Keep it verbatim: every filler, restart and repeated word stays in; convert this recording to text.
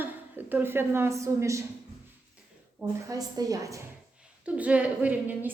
Торфяна суміш. От, хай стоять. Тут вже вирівняні.